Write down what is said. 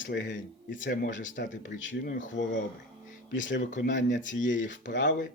Легень, і це може стати причиною хвороби. Після виконання цієї вправи.